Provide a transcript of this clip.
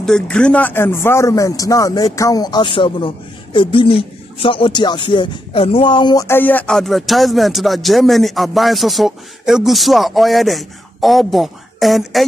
The greener environment na meka ho asɛm no ebi ni sɛ wote aseɛ. Ɛno ara ho ɛyɛ advertisement na Germany aban so egu so a ɔyɛ dɛ ɔrebɔ and.